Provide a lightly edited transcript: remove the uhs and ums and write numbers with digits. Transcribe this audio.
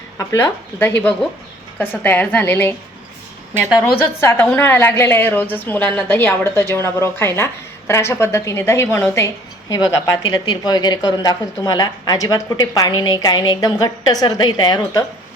आपलं दही बघू कसं तयार झालेलं आहे. मी आता रोजच, आता उन्हाळा लागलेला आहे, रोजच मुलांना दही आवडतं जेवणाबरोबर खायला, तर अशा पद्धतीने दही बनवते. हे बघा, पातीला तिरपं वगैरे करून दाखवते तुम्हाला. अजिबात कुठे पाणी नाही, काय नाही, एकदम घट्टसर दही तयार होतं.